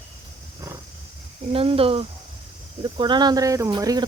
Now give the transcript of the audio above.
ಇನ್ನೊಂದು ಇದು ಕೊಡೋಣ ಅಂದರೆ ಇದು ಮರಿ.